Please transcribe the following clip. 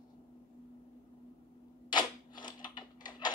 (no speech)